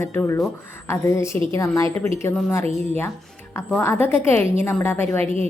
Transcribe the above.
വന്നിട്ടുള്ളൂ. അത് ശരിക്കും നന്നായിട്ട് പിടിക്കുമെന്നൊന്നും അറിയില്ല. അപ്പോൾ അതൊക്കെ കഴിഞ്ഞ് നമ്മുടെ ആ പരിപാടി.